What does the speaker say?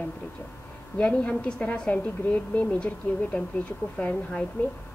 Temperature, यानी हम किस तरह सेंटीग्रेड में मेजर किए हुए टेम्परेचर को फ़ारेनहाइट में।